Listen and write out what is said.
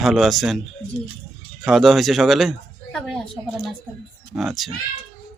ভালো আছেন? জি। খাওয়া দাওয়া হয়েছে সকালে? হ্যাঁ ভাইয়া, সকালে নাস্তা করছি। আচ্ছা।